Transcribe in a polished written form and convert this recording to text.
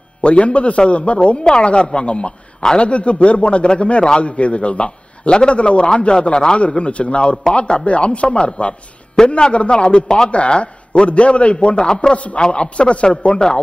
ஒரு 80% பேர் ரொம்ப அழகா இருப்பாங்கம்மா. அழகுக்கு பேர் போன கிரகமே ராகு கேதுகள் தான். லக்னத்துல ஒரு ஆண் ஜாதகத்துல ராகு இருக்குன்னு வச்சுக்கோங்க, அவர் பார்க்க அப்படியே அம்சமா இருப்பார். பெண்ணாக இருந்தால் அப்படி பார்க்க ஒரு தேவதை போன்ற அப்சரச போன்ற.